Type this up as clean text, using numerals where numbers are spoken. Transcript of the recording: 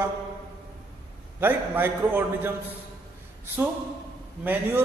Right, microorganisms. So manure.